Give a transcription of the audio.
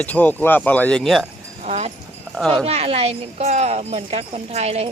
โชคลาภอะไรอย่างเงี้ย อ๋อโชคลาภอะไรนี่ก็เหมือนกับคนไทยเลย